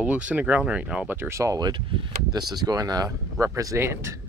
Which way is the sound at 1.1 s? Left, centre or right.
Right.